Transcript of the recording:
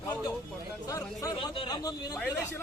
Sir, sir, ನಮ್ಮೊಂದು ವಿನಂತಿ ಅದ.